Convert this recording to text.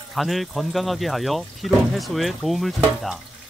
간을 건강하게 하여 피로 해소에 도움을 줍니다.